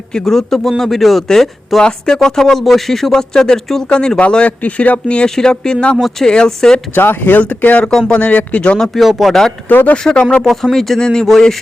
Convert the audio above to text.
একটি গুরুত্বপূর্ণ ভিডিওতে। তো আজকে কথা বলবো শিশু বাচ্চাদের চুলকানির ভালো একটি সিরাপ নিয়ে। সিরাপটির নাম হচ্ছে এলসেট, যা হেলথ কেয়ার কোম্পানির একটি জনপ্রিয় প্রোডাক্ট। তো দর্শক, আমরা প্রথমেই জেনে নিব এই